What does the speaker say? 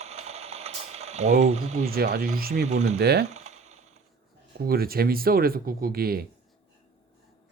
어우, 꾹꾹 이제 아주 유심히 보는데? 꾹꾹이 재밌어? 그래서 꾹꾹이.